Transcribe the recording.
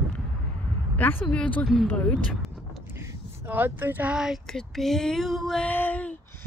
That's a weird looking bird. Thought that I could be away.